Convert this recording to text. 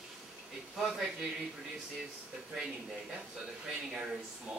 It perfectly reproduces the training data, so the training error is small.